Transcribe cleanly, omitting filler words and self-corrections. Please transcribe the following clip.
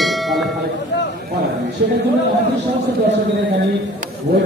Qualify করেন, সেটার জন্য আমাদের সমস্ত দর্শকের এখানে।